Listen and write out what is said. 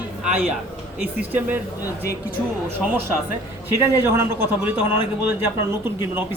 IR এই সিস্টেমের যে কিছু সমস্যা আছে সেটা নিয়ে যখন আমরা কথা বলি তখন অনেকে বলেন যে আপনারা নতুন কিনবেন, অফিস।